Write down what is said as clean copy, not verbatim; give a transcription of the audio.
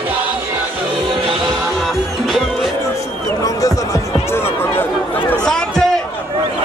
Mnaongeza na mimi tena kwa gari. Asante.